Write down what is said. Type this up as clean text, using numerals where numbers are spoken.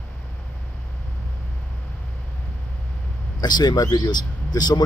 I say in my videos, there's so much.